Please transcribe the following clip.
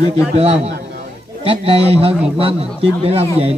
Với Kim Tử Long. Cách đây hơn một năm, Kim Tử Long về.